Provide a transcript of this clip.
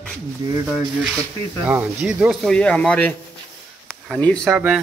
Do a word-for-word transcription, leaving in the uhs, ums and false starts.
Date है ये इकतीस है। हाँ जी दोस्तों, ये हमारे हनीफ साहब हैं।